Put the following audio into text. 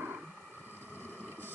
(no speech)